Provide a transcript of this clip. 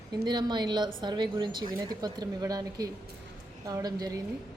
ఇందిరమ్మ ఇండ్ల సర్వే గురించి వినతి పత్రం ఇవ్వడానికి రావడం జరిగింది.